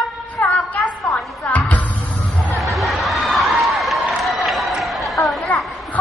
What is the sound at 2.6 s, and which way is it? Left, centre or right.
Crowd, centre.